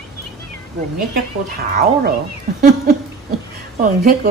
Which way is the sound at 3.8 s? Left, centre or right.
Right.